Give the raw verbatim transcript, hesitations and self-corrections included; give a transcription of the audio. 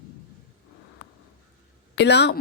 ఇలా.